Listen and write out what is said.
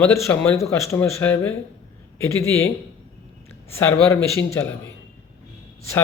আমাদের সম্মানিত কাস্টমার সাহেবে এটি দিয়ে সার্ভার মেশিন চালাবে।